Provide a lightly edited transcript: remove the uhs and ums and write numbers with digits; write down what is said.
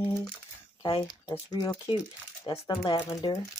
Okay, that's real cute. That's the lavender.